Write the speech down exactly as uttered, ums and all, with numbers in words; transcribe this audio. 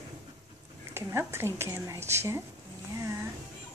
Lekker melk drinken, meisje. Ja.